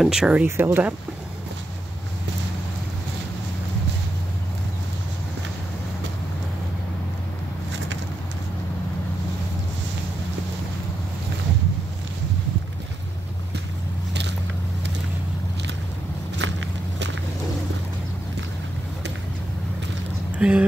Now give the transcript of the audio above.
Bunch already filled up.